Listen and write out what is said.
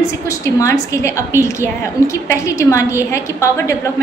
से कुछ डिमांड्स के लिए अपील किया है। उनकी पहली डिमांड ये है कि पावर डेवलपमेंट।